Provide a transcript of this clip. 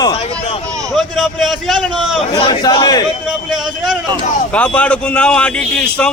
జ్యోతిరావు పూలే ఆశయాలను, జ్యోతిరావు పూలే ఆశయాలను కాపాడుకుందాం. ఆర్డిటి.